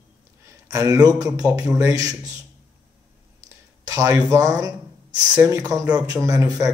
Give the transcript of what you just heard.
and local populations. Taiwan Semiconductor.